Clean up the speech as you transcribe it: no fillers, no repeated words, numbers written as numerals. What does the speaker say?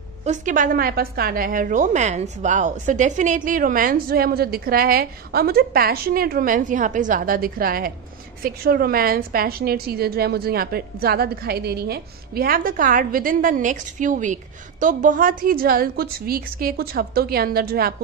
उसके बाद हमारे पास कार्ड आया है romance. Wow, so definitely romance जो है मुझे दिख रहा है और मुझे पैशनेट रोमांस यहाँ पे ज़्यादा दिख रहा है। Sexual romance, passionate चीज़ें जो है मुझे यहाँ पे ज़्यादा दिखाई दे रही हैं। We have the card within the next few week, तो बहुत ही जल्द कुछ वीक्स के, कुछ हफ्तों के अंदर जो है आपको।